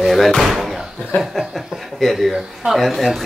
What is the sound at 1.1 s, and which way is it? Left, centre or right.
Chuckle, left.